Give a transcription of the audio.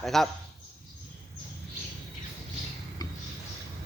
ไปครับ